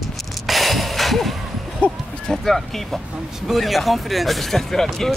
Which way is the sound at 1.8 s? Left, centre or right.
Left.